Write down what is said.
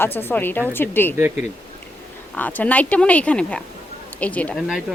আচ্ছা সরি, এটা হচ্ছে day. Day cream. আচ্ছা, নাইটটা মনে হয় এখানে ভাইয়া, এই যে এটা। নাইটও।